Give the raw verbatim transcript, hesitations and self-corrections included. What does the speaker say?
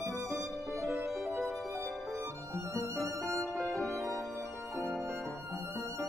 (no speech)